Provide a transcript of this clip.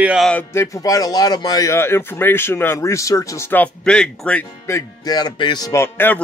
They provide a lot of my information on research and stuff. Big, great, big database about